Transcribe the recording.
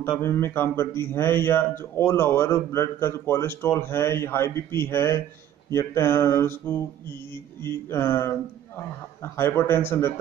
मोटापे में काम करती है, या जो all over blood का जो कोलेस्ट्रॉल है या हाई बीपी है या उसको हाइपरटेंशन रहता।